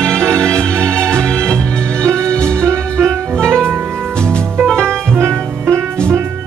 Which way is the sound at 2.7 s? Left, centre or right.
Right.